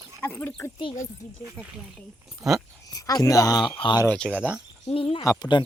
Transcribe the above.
అప్పుడు కుట్టి. ఆ? కింద ఆ రోజు కదా. నిన్న. అప్పుడు.